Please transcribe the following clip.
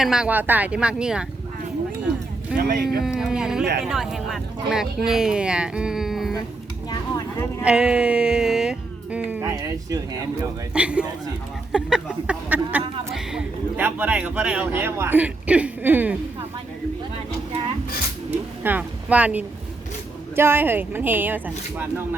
นมักว่าวตายที่มักเหยื่อ ยังไม่อีก เล็กน้อยแห่งมัก มักเหยื่อ ยาอ่อนนะ เออ ได้ชื่อแฮมอยู่เลย จับมาได้ก็บ่ได้เอาแฮมว่ะ อ้าวว่านี่ จ้อยเฮ้ยมันแหว่าซั่น บ้านน้อง